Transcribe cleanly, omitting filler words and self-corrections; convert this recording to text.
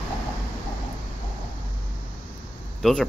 Those are